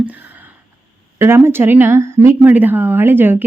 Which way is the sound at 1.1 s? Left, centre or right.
Right.